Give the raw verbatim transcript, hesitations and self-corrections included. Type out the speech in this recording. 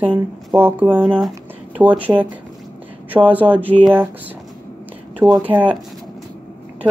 Volcarona, Torchic, Charizard G X, Torracat,